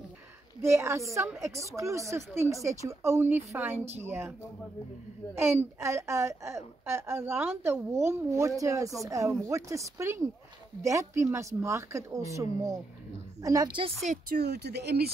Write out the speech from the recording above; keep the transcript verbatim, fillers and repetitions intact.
There are some exclusive things that you only find here. And uh, uh, uh, uh, around the warm waters, uh, water spring, that we must market also more. And I've just said to, to the M E C.